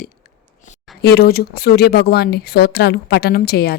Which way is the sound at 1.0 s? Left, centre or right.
Left.